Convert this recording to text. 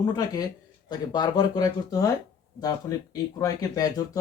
পণ্যটাকে তাকে বারবার ক্রয় করতে হয়, যার ফলে এই ক্রয়কে ব্যয় ধরতে।